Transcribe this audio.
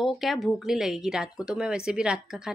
तो क्या भूख नहीं लगेगी रात को। तो मैं वैसे भी रात का खाना।